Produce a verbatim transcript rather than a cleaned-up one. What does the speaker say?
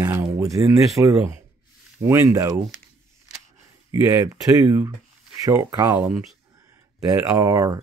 Now, within this little window, you have two short columns that are